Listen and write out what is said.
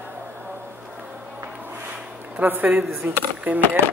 Transferidos 25 ml.